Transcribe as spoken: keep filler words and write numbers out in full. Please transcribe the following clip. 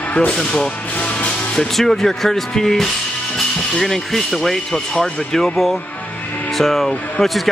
Real simple. So two of your Curtis P's, you're gonna increase the weight till it's hard but doable. So most of these guys